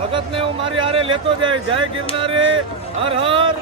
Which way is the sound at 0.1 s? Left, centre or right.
Centre.